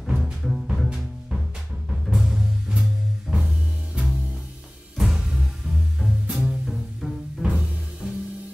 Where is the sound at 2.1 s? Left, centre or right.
Centre.